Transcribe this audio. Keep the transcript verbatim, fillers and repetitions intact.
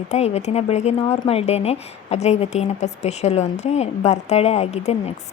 ಇವತ್ತಿನ ಬೆಳಗ್ಗೆ ನಾರ್ಮಲ್ ಡೇನೇ, ಆದರೆ ಇವತ್ತೇನಪ್ಪ ಸ್ಪೆಷಲು ಅಂದರೆ ಬರ್ತಡೇ ಆಗಿದ್ದೆ ನೆಕ್ಸ್ಟ್.